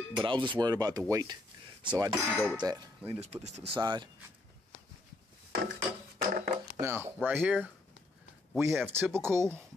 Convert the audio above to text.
But I was just worried about the weight, so I didn't go with that. Let me just put this to the side. Now, right here, we have typical